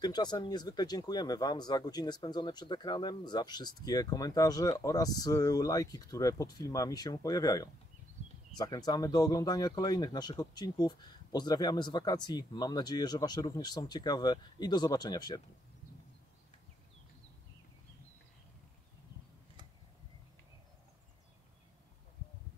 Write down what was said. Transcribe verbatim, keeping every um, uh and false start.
Tymczasem niezwykle dziękujemy Wam za godziny spędzone przed ekranem, za wszystkie komentarze oraz lajki, które pod filmami się pojawiają. Zachęcamy do oglądania kolejnych naszych odcinków. Pozdrawiamy z wakacji. Mam nadzieję, że Wasze również są ciekawe i do zobaczenia w sierpniu.